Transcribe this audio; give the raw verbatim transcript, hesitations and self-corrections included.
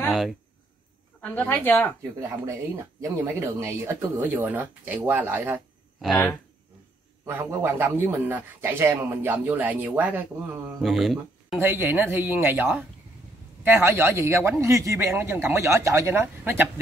Ừ. Anh có thấy chưa? Chưa có, không có để ý nè, giống như mấy cái đường này ít có rửa dừa nữa, chạy qua lại thôi. À. Mà không có quan tâm với mình chạy xe mà mình dòm vô lề nhiều quá cái cũng nguy hiểm. Thi gì nó thi ngày võ. Cái hỏi võ gì ra quánh ly chi ben nó chân cầm cái vỏ chọi cho nó, nó chụp.